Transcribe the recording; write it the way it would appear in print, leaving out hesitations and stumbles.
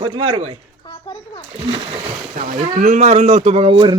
होत मारू काय? हा, खरंच मार. इथूनच मारून जातो बघा वर.